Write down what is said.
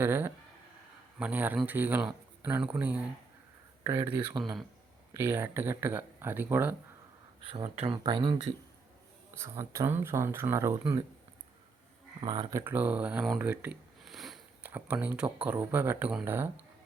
సరే money earn చేయగలం అని అనుకుని ట్రేడ్ తీసుకున్నాను. ఈ ఎట్టగట్టగా అది కూడా సంవత్సరం పైనుంచి, సంవత్సరం సంవత్సరంన్నర అవుతుంది మార్కెట్లో అమౌంట్ పెట్టి. అప్పటి నుంచి ఒక్క రూపాయి పెట్టకుండా.